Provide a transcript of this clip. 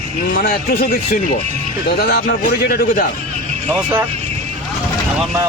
মানে টুসু গীত শুনবো। তো দাদা, আপনার পরিচয়টা টুকু দাও। নমস্কার, আমার নাম।